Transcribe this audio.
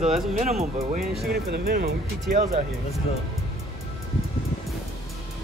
That's a minimum, but we ain't shooting for the minimum. We PTLs out here. Let's go.